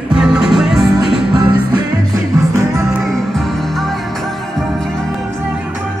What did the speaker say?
In the west wing of this mansion, what's happening? I ain't playing no games. Every word.